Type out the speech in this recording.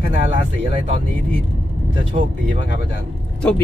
คนาราศีอะไรตอนนี้ที่จะโชคดีบ้างครับอาจารย์ โชคดี